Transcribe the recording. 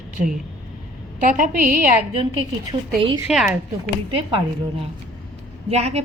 স্ত্রী। তথাপি একজনকে কিছুতেই সে আয়ত্ত করিতে পারিল না, যাহাকে।